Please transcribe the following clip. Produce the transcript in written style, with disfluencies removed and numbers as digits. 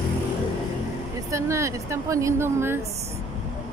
Están poniendo más.